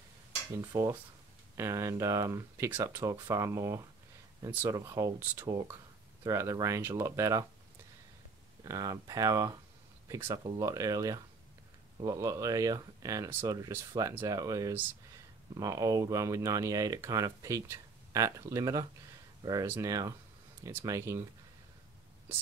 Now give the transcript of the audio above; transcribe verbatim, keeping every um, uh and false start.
in fourth, and um, picks up torque far more and sort of holds torque throughout the range a lot better. Uh, power picks up a lot earlier, a lot, lot earlier, and it sort of just flattens out, whereas my old one with ninety-eight, it kind of peaked at limiter, whereas now it's making